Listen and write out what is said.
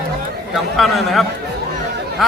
กำข้าวหน่อยนะครับ